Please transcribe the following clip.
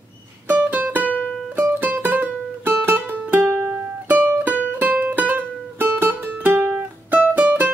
(no speech)